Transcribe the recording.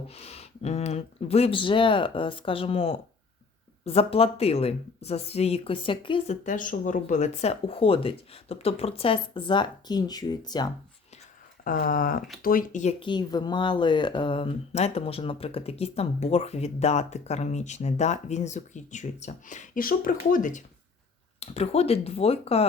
Ви вже, скажімо, заплатили за свої косяки, за те, що ви робили. Це уходить. Тобто процес закінчується. Той, який ви мали, знаєте, може, наприклад, якийсь там борг віддати кармічний, да, він закінчується. І що приходить? Приходить двойка.